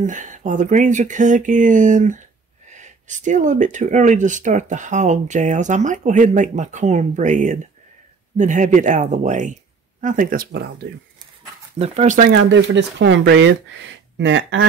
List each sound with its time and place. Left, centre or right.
0.0 s speech: right
11.8 s speech: right
12.4 s speech: right